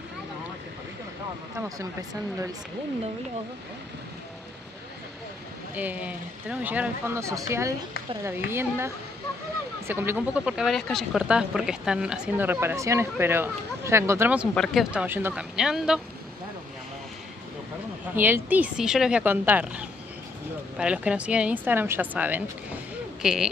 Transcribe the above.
Estamos empezando el segundo vlog. Tenemos que llegar al fondo social para la vivienda. Se complicó un poco porque hay varias calles cortadas porque están haciendo reparaciones, pero ya encontramos un parqueo, estamos yendo caminando. Y el Tisi, yo les voy a contar. Para los que nos siguen en Instagram ya saben que